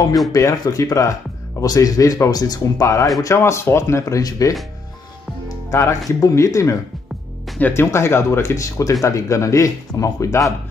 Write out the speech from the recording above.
O meu perto aqui pra vocês verem, pra vocês compararem. Vou tirar umas fotos, né, pra gente ver. Caraca, que bonito, hein, meu? E tem um carregador aqui, deixa enquanto ele tá ligando ali, tomar um cuidado.